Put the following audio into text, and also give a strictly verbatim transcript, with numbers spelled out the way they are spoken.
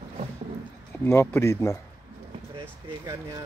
No, pridna. Brez kreganja.